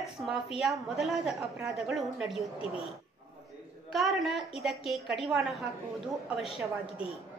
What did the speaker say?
Mafia ಮೊದಲಾದ ಅಪರಾಧಗಳು ನಡೆಯುತ್ತಿವೆ. ಕಾರಣ ಇದಕ್ಕೆ ಕಡಿವಾಣ ಹಾಕುವುದು ಅವಶ್ಯವಾಗಿದೆ.